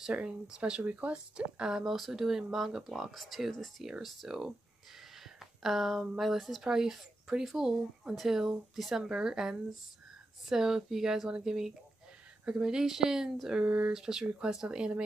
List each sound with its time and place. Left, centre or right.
0.1 s speech: right
13.7 s speech: right
13.9 s speech: centre